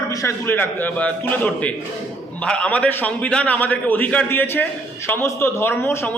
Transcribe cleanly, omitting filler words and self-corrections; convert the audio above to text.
বিষয় তুলে ধরতে। আমাদের সংবিধান আমাদেরকে অধিকার দিয়েছে, সমস্ত ধর্ম।